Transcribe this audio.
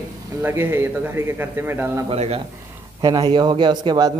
लगे हैं, ये तो गाड़ी के खर्चे में डालना पड़ेगा, है ना। ये हो गया। उसके बाद में।